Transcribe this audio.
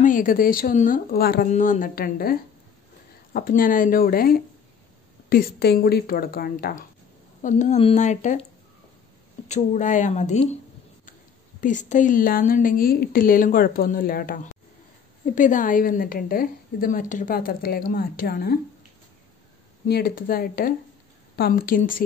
ഏകദേശം ഒന്ന് വറന്ന് വന്നിട്ടുണ്ട്. അപ്പം ഞാൻ അതിന്റെ കൂടെ പിസ്തയും കൂടി ഇട്ട് കൊടുക്കാം കേട്ടോ. ഒന്ന് നന്നായിട്ട് ചൂടായാൽ മതി. പിസ്ത ഇല്ലയെന്നുണ്ടെങ്കിൽ ഇട്ടില്ലേലും കുഴപ്പമൊന്നുമില്ല കേട്ടോ. ഇപ്പോൾ ഇതായി വന്നിട്ടുണ്ട്. ഇത് മറ്റൊരു പാത്രത്തിലേക്ക് മാറ്റുകയാണ്. ഇനി അടുത്തതായിട്ട് പംകിൻ.